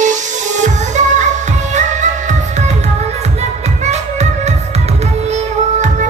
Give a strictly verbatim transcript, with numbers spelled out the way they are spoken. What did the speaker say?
لو ضاقت أيامنا بنصبر، لو نزلت دمعتنا بنصبر، للي هو.